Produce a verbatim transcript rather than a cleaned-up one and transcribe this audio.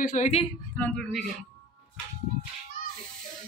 सोई थी, तुरंत उठ भी गई।